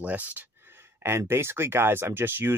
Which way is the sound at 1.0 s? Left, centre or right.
Right.